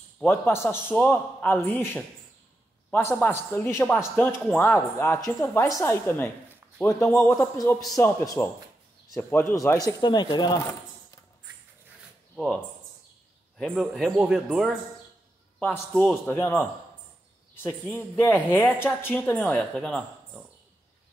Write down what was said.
Pode passar só a lixa. Passa bastante, lixa bastante com água, a tinta vai sair também. Ou então uma outra opção, pessoal. Você pode usar isso aqui também, tá vendo? Ó, removedor pastoso, tá vendo? Ó? Isso aqui derrete a tinta mesmo, tá vendo?